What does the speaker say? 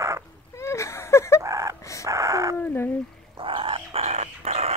Oh no.